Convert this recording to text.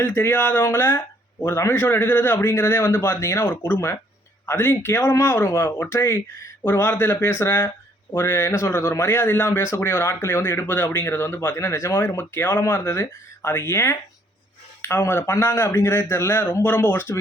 தெரியாதவங்கள ஒரு தமிழ் ஷோவில் எடுக்கிறது அப்படிங்கிறதே வந்து பார்த்தீங்கன்னா ஒரு கொடுமை. அதுலேயும் கேவலமாக ஒரு ஒற்றை ஒரு வார்த்தையில் பேசுகிற, ஒரு என்ன சொல்கிறது, ஒரு மரியாதை இல்லாமல் பேசக்கூடிய ஒரு ஆட்களை வந்து எடுப்பது அப்படிங்கிறது வந்து பார்த்தீங்கன்னா நிஜமாவே ரொம்ப கேவலமாக இருந்தது. அது ஏன் அவங்க அதை பண்ணாங்க அப்படிங்கிறதே தெரில. ரொம்ப ரொம்ப ஒஸ்ட்.